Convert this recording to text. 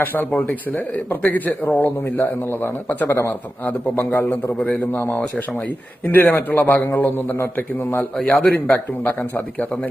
National പൊളിറ്റിക്സിൽ പ്രത്യേകിച്ച് റോളൊന്നുമില്ല എന്നുള്ളതാണ് പച്ചപരമാർത്ഥം. അതിപ്പോ ബംഗാളിലും ത്രിപുരയിലും നാമാവശേഷമായി. ഇന്ത്യയിലെ മറ്റുള്ള ഭാഗങ്ങളിലൊന്നും തന്നെ ഒറ്റയ്ക്ക് നിന്നാൽ യാതൊരു ഇമ്പാക്റ്റും ഉണ്ടാക്കാൻ സാധിക്കാത്ത.